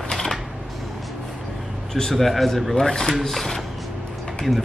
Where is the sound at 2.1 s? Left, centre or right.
Centre.